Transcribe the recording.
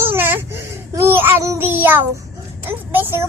นี่นะ มีอันเดียว ไปซื้อ